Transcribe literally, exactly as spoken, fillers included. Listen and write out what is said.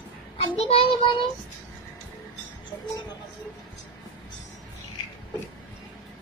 ଆଜି କାଇଁ ଯିବନି?